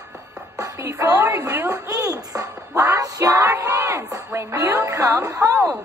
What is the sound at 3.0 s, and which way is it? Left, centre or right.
Music, right.